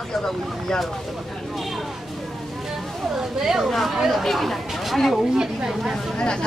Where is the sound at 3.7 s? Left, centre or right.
Centre.